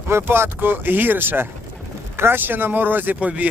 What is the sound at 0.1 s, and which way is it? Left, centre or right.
Speech, right.